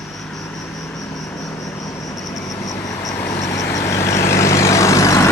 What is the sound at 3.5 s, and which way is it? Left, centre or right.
Vehicle, left.